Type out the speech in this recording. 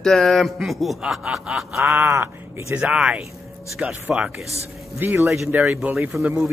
It is I, Scott Farkus, the legendary bully from the movie.